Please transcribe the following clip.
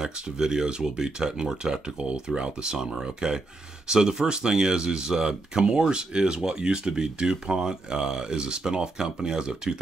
Next videos will be more technical throughout the summer, okay? So the first thing is Chemours is what used to be DuPont, is a spinoff company as of